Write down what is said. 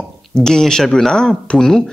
Genyen chanpyona a pou nou.